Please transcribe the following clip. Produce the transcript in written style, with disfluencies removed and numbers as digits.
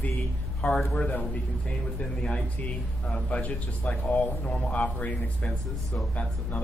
The hardware that will be contained within the IT budget, just like all normal operating expenses. So that's another.